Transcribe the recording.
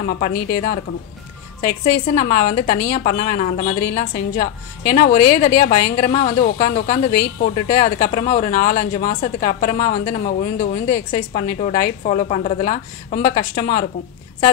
நம்ம பண்ணிகிட்டே தான் இருக்கணும். ஸோ எக்ஸசைஸு நம்ம வந்து தனியாக பண்ண வேணாம் அந்த மாதிரிலாம் செஞ்சால். ஏன்னா ஒரே தடியாக பயங்கரமாக வந்து உட்காந்து உட்காந்து வெயிட் போட்டுட்டு அதுக்கப்புறமா ஒரு 4-5 மாதத்துக்கு அப்புறமா வந்து நம்ம உழுந்து உழுந்து எக்ஸசைஸ் பண்ணிவிட்டு டயட் ஃபாலோ பண்ணுறதுலாம் ரொம்ப கஷ்டமாக இருக்கும். ஸோ.